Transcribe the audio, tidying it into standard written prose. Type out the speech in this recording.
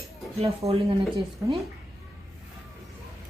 ఇలా ఫోల్డింగ్ అనేది చేసుకుని.